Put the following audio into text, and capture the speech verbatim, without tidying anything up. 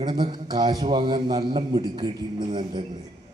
നിങ്ങളുടെ കാശ് വാങ്ങാൻ നല്ല മിടുക്ക് കിട്ടിയിട്ടുണ്ടെന്ന് എന്റെ അഭിപ്രായം.